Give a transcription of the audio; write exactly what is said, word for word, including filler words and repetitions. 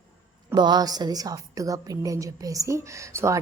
బాగా వస్తుంది సాఫ్ట్గా పిండి అని చెప్పేసి. సో.